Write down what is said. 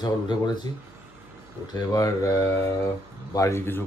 সকাল উঠে পড়েছি, উঠে এবার বাড়ির কিছু